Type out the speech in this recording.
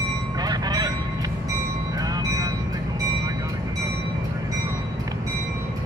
Car department. Yeah, we got signal. I got a conductor. We're ready to rock.